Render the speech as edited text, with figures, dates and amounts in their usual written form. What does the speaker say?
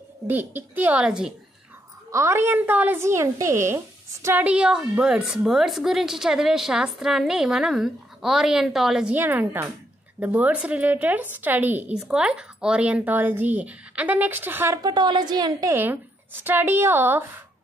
D ichthyology. Ornithology అంటే study of birds. Birds గురించి చదివే శాస్త్రాన్ని మనం ఆరియంథాలజీ అని అంటాం. The birds related study is called ornithology. And the next herpetology అంటే స్టడీ ఆఫ్